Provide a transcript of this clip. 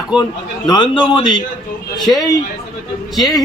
এখন নরেন্দ্র মোদী সেই যে।